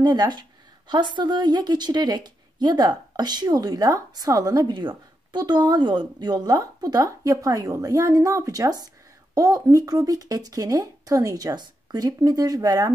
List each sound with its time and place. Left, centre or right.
0.0 s speech: right